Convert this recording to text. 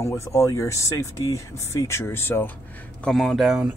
With all your safety features. So come on down.